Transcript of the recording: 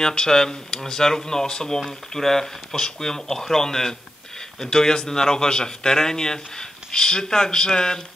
Zarówno osobom, które poszukują ochrony do jazdy na rowerze w terenie, czy także